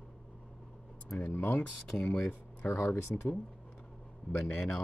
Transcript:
And then Monks came with her harvesting tool, banana.